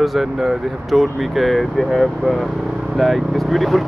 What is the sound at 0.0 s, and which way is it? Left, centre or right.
Speech, centre.